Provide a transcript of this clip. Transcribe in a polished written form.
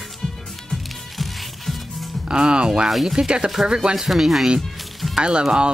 Oh, wow. You picked out the perfect ones for me, honey. I love all